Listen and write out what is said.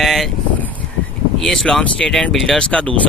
है। ये इस्लाम state and builders का दूसरा।